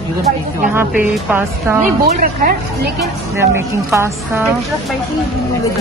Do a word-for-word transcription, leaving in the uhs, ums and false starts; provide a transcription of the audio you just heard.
यहाँ पे पास्ता नहीं बोल रखा है, लेकिन They are making pasta. Extra spicy.